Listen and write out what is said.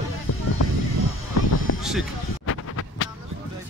Ziek.